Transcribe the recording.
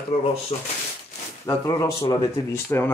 L'altro rosso l'avete visto, è un